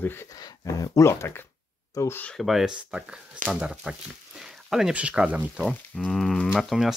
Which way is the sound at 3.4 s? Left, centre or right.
Right.